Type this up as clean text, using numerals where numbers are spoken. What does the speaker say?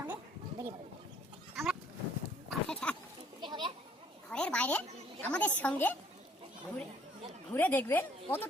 সঙ্গে বেরিয়ে পড়ুন। আমরা ঘরের বাইরে আমাদের সঙ্গে ঘুরে ঘুরে দেখবেন কত।